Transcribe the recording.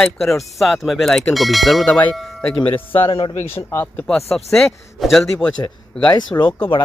करें और साथ में बेल आइकन को भी ज़रूर दबाएं ताकि मेरे सारे नोटिफिकेशन आपके पास सबसे जल्दी पहुंचे। गाइस व्लॉग को बढ़ा।